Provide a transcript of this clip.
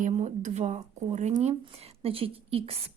Маємо два корені, значить, х.